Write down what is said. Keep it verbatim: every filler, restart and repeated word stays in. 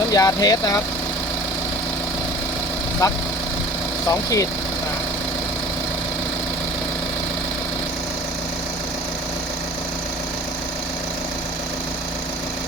น้ำยา test นะครับ สัก สองขีดอ่า